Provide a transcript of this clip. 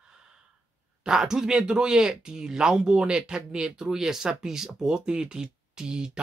ဒါအထူးသဖြင့်သူတို့ရဲ့ဒီ long ball နဲ့ technique သူတို့ရဲ့ set piece အပေါ်သေးဒီ